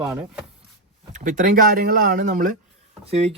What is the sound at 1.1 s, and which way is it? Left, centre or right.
Speech, centre.